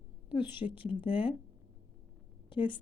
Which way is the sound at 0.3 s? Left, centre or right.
Centre.